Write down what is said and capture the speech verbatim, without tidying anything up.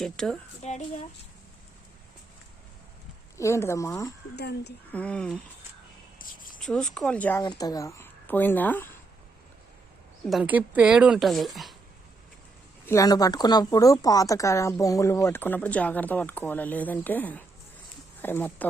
చెట్టు. డాడీగా. ఏంటిదమ్మా? దాంది. ఉమ్. చూసుకోవాలి జాగ్రత్తగా. పోయిందా? దానికి పేడు ఉంటుంది. ఇలాంటి పట్టుకున్నప్పుడు, పాత క- బొంగులు పట్టుకున్నప్పుడు జాగ్రత్త పట్టుకోవాలి, లేదంటే అవి మొత్తం.